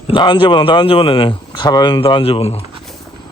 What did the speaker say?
দাঁড়ান যাবো না, দাঁড়ান যাবো না, খারাপ দাঁড়ান যাবো না।